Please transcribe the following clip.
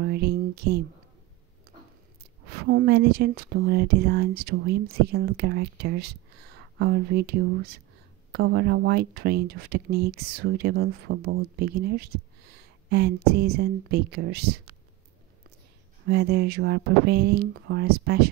Decorating game. From elegant floral designs to whimsical characters, our videos cover a wide range of techniques suitable for both beginners and seasoned bakers. Whether you are preparing for a special